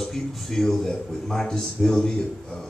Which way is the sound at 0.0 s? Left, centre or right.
Centre.